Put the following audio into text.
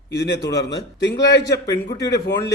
ഇതിനെ തുടർന്ന് തിങ്കളാഴ്ച പെൺകുട്ടിയുടെ ഫോണിലേക്ക്